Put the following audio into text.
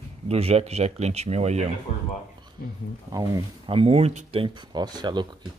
Do Jack, já é cliente meu aí há muito tempo. Nossa, é louco, que